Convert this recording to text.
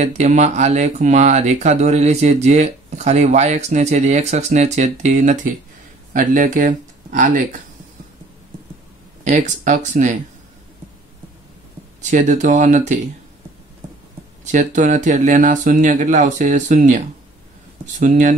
તેમાં આલેખમાં રેખા દોરેલી છે જે ખાલી વાય અક્ષને છેદે, એક્સ અક્ષને છેદતી નથી. એટલે કે આલેખ એક્સ અક્ષને છેદતો નથી, છેદતો નથી, એટલે એના શૂન્ય કેટલા આવશે? શૂન્ય. શૂન્ય.